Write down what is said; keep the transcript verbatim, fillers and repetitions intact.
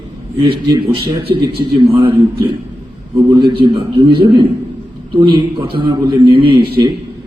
যে বসে আছে, দেখছে যে মহারাজ উঠলেন। ও বললেন যে বাথরুমে যাবেন? তো উনি কথা না বলে নেমে এসে।